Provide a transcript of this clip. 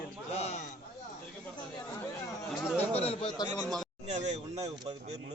అవే ఉన్నాయి 10 పేర్లు.